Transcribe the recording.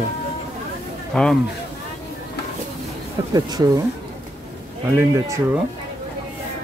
밤, 햇대추, 말린 대추.